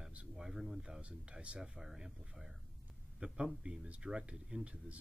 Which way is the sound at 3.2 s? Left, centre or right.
Right.